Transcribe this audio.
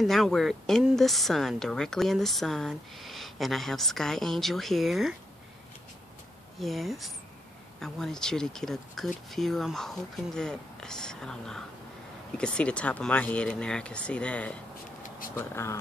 Now we're in the sun, directly in the sun, and I have Skyangel here. Yes, I wanted you to get a good view. I'm hoping that, I don't know, you can see the top of my head in there. I can see that. But